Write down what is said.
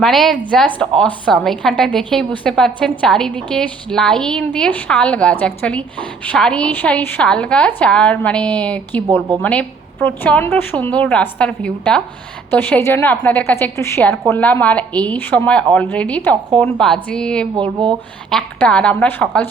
মানে just awesome. এখানটায় দেখেই বুঝতে পারছেন চারিদিকে লাইন দিয়ে শাল গাছ, অ্যাকচুয়ালি সারি সারি শাল গাছ। আর মানে কি বলবো, মানে প্রচণ্ড সুন্দর রাস্তার ভিউটা। তো সেই জন্য আপনাদের কাছে একটু শেয়ার করলাম। আর এই সময় অলরেডি তখন বাজে বলবো 1টা, আর আমরা সকাল।